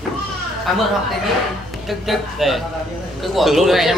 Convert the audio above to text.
À mượn họ cái đĩa. Đây. Thử luôn cái này nhá.